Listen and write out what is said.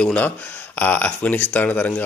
වුණා. ඇෆ්ගනිස්තාන තරඟ.